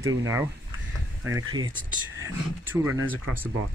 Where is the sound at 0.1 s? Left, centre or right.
Centre.